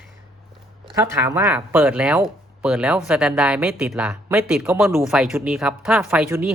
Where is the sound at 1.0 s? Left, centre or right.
Centre.